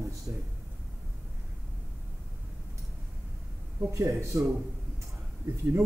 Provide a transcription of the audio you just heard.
State. Okay, so if you know